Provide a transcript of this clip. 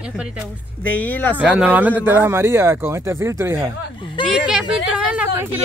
Espero te guste. De ahí la Mira, normalmente te ves amarilla con este filtro, hija. ¿Y qué filtro es la? Pues?